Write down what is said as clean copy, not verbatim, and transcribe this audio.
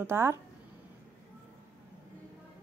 دار.